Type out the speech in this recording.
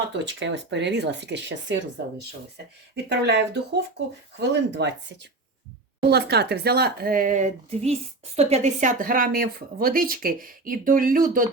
Шматочки я ось перерізала, скільки ще сиру залишилося. Відправляю в духовку хвилин 20. Була сказати, взяла 200 150 грамів водички і долю до